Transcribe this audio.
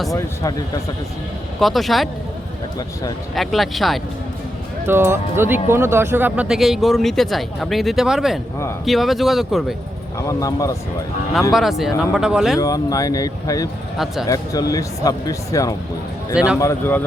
ওই 60-এর কাছাকাছি। কত 60? 1,60,000। 1,60,000। তো যদি কোনো দর্শক আপনার থেকে এই গরু নিতে চায়, আপনি কি দিতে পারবেন? হ্যাঁ। কিভাবে যোগাযোগ করবে? আমার নাম্বার আছে ভাই। নাম্বার আছে, নাম্বারটা বলেন। 01985 41 26 96, এই নাম্বারে যোগাযোগ।